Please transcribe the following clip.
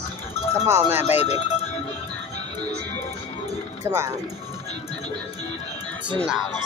Come on now, baby. Come on. $10.